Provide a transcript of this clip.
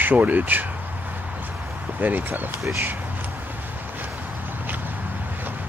Shortage of any kind of fish.